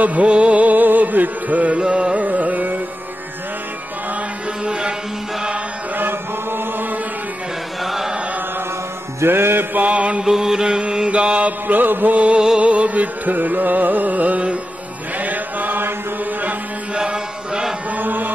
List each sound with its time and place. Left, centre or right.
0.0 s music: right
1.8 s music: right
2.2 s music: right
4.6 s music: right
5.9 s chant: right
7.8 s chant: centre
9.2 s mantra: right
9.8 s mantra: right
10.2 s mantra: centre
11.6 s music: right
12.5 s music: right
15.1 s chant: right
16.9 s mantra: right
17.9 s chant: right